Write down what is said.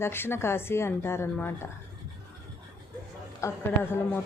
దక్షిణ కాశీ అంటారనమాట. అక్కడ అసలు.